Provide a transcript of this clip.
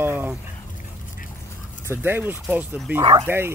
Today was supposed to be the day.